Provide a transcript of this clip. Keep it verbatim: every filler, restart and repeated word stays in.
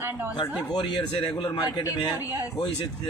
Thirty four year से regular market में है, कोई से।